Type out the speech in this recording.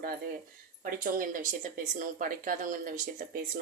கூடாது, படித்தவங்க இந்த விஷயத்த பேசணும், படிக்காதவங்க இந்த விஷயத்த பேசணும்.